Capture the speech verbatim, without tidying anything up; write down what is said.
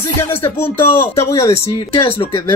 Así que en este punto te voy a decir qué es lo que debes.